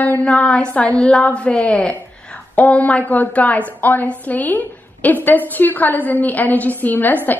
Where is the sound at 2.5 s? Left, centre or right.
Centre.